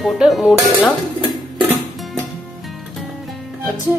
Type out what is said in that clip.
போட்டு மூடிடலாம். வச்சு.